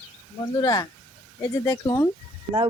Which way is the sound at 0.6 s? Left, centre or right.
Centre.